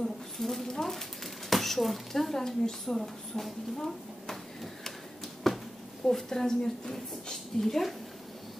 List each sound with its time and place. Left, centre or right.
0.0 s speech: centre
5.4 s a sound: centre
6.0 s a woman's voice: centre